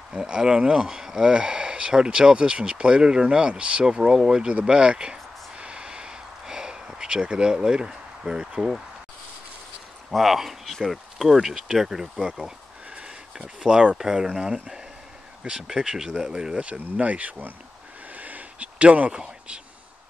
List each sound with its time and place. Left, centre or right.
0.2 s speech: centre
10.1 s speech: centre
12.3 s speech: centre; by 17.6 s right
18.1 s a sound: right